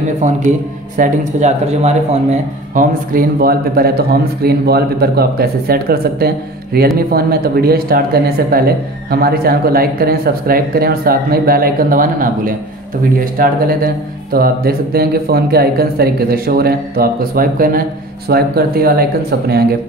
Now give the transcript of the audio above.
Phone की settings पे जाकर जो हमारे फ़ोन में home screen wallpaper है, तो home screen wallpaper को आप कैसे सेट कर सकते हैं Realme phone में। तो वीडियो स्टार्ट करने से पहले हमारे चैनल को लाइक करें, सब्सक्राइब करें और साथ में बेल आइकन दबाना ना भूलें। तो वीडियो स्टार्ट कर लेते हैं। तो आप देख सकते हैं कि फ़ोन के आइकन इस तरीके से शो हो रहे हैं, तो आपको स्वाइप करना है। स्वाइप करते ही वाला आइकन अपने आएंगे।